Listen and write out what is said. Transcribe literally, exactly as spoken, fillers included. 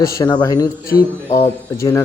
সেনাবাহিনীর chief of general.